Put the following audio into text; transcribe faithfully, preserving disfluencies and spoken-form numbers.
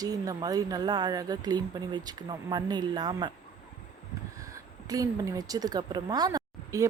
இந்த மாதிரி நல்லா அழகாக க்ளீன் பண்ணி வச்சுக்கணும், மண் இல்லாமல். க்ளீன் பண்ணி வச்சதுக்கப்புறமா.